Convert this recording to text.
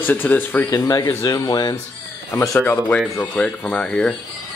It to this freaking mega zoom lens. I'm gonna show y'all the waves real quick from out here.